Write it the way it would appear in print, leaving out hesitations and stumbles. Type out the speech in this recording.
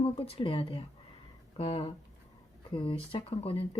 건 끝을 내야 돼요. 그러니까 그 시작한 거는.